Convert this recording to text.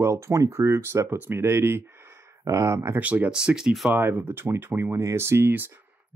Well, 20 Krugs, that puts me at 80. I've actually got 65 of the 2021 ASEs.